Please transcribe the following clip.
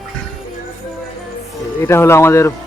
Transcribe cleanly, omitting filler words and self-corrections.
এটা হলো আমাদের।